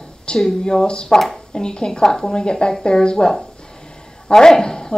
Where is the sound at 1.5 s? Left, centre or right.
Centre.